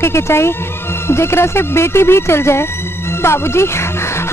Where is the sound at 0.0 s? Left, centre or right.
Left.